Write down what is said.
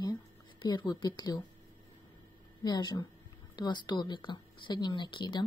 В первую петлю вяжем 2 столбика с одним накидом.